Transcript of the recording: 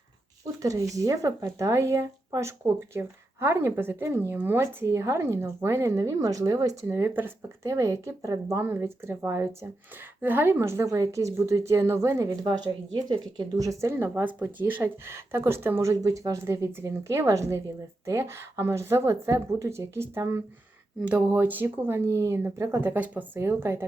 У Терезів випадає паж кубків. Гарні позитивні емоції, гарні новини, нові можливості, нові перспективи, які перед вами відкриваються. Взагалі, можливо, якісь будуть новини від ваших діток, які дуже сильно вас потішать. Також це можуть бути важливі дзвінки, важливі листи, а можливо, це будуть якісь там довгоочікувані, наприклад, якась посилка і так.